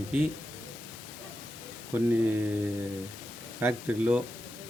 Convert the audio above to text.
కొన్ని ఫ్యాక్టరీలో.